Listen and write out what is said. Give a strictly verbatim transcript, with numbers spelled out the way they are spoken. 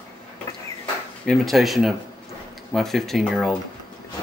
Imitation of my fifteen-year-old.